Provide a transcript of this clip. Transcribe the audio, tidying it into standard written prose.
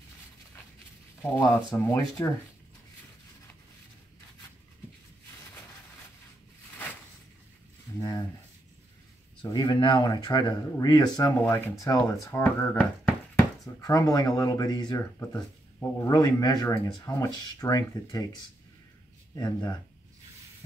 Pull out some moisture. And then, so even now when I try to reassemble, I can tell it's harder to, it's crumbling a little bit easier, but what we're really measuring is how much strength it takes. And